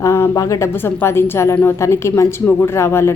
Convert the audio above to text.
బాగా డబ్బు సంపాదించాలనో, తనకి మంచి మొగుడు రావాలనో.